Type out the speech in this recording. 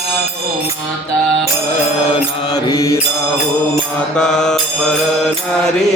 राहो माता. पर नारी राहो माता, पर नारी.